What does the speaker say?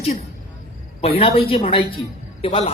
ना. बहिणाबाई जे म्हणायची तेव्हा.